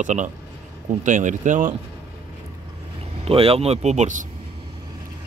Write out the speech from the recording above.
На контейнерите, ама той явно е по-бърз.